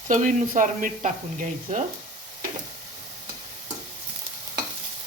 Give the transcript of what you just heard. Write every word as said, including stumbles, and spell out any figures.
चवीनुसार मीठ टाकून घ्यायचं.